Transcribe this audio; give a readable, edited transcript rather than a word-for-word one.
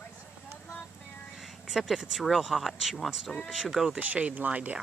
Except if it's real hot, she'll go to the shade and lie down.